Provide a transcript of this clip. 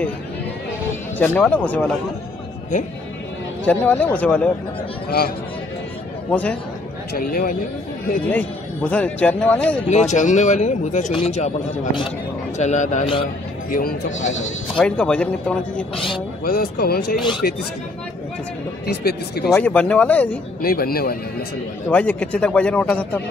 चलने वाला वैसे वाला अपना? है? चलने वाले वैसे वाले अपना? हाँ। कौन से? चलने वाले। नहीं, भूसा चरने वाले हैं? नहीं, चलने वाले नहीं, भूसा चुन्नी चापड़ सब खाते हैं। चना दाना गेहूँ सब खाए जाते। भाई इनका वजन कितना होना चाहिए? वजन उसका होना चाहिए 35 किलो। 35 किलो। 30-35 के। तो भाई ये बनने वाला है जी? नहीं, बनने वाला है, नस्ल वाला। तो भाई ये कितने तक वजन उठा सकता है?